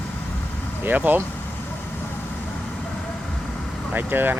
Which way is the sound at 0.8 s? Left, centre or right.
Right.